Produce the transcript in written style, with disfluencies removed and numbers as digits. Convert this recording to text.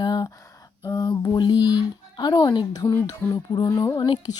বলি, আরও অনেক ধুনো পুরনো অনেক কিছু।